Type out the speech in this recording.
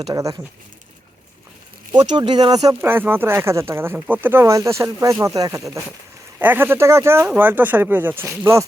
টাকা। দেখেন প্রচুর ডিজাইন আছে, প্রাইস মাত্র 1000 টাকা। দেখেন প্রত্যেকটা রয়্যাল শাড়ির প্রাইস মাত্র 1000। দেখেন 1000 টাকা একটা রয়্যাল শাড়ি পেয়ে যাচ্ছেন, ব্লাউজ।